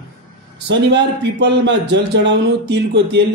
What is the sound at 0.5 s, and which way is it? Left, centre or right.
A man's voice, right.